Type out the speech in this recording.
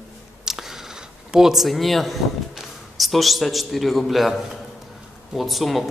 По цене 164 рубля. Вот сумма.